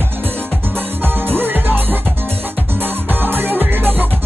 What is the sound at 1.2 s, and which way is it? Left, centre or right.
Music, right.